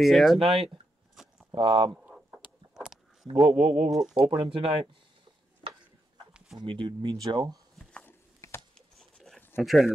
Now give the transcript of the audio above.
In tonight. We'll open them tonight. Let me do Mean Joe. I'm trying to.